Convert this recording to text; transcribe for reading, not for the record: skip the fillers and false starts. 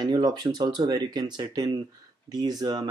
Manual options also, where you can set in these